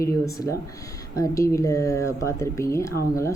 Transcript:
வீடியோஸ்லாம் டிவியில் பார்த்துருப்பீங்க. அவங்கெல்லாம்.